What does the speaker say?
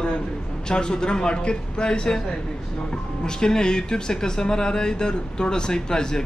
400 दिरहम market price है, मुश्किल नहीं। यूट्यूब से कस्टमर आ रहा है इधर, थोड़ा सही प्राइस है।